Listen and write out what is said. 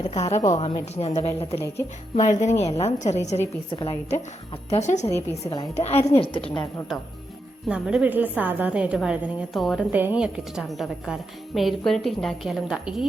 കറ പോകാൻ വേണ്ടി ഞാൻ വെള്ളത്തിലേക്ക് വഴുതനങ്ങയെല്ലാം ചെറിയ ചെറിയ പീസുകളായിട്ട്, അത്യാവശ്യം ചെറിയ പീസുകളായിട്ട് അരിഞ്ഞെടുത്തിട്ടുണ്ടായിരുന്നു കേട്ടോ. നമ്മുടെ വീട്ടിൽ സാധാരണയായിട്ട് വഴുതനങ്ങ തോരൻ തേങ്ങയൊക്കെ ഇട്ടിട്ടാണ് കേട്ടോ വെക്കാറ്. മെഴുക്കുരട്ടി ഉണ്ടാക്കിയാലും ഈ